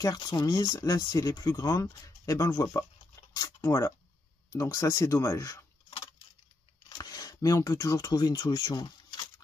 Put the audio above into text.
cartes sont mises, là, si elle est plus grande, eh ben, on le voit pas. Voilà. Donc ça, c'est dommage. Mais on peut toujours trouver une solution.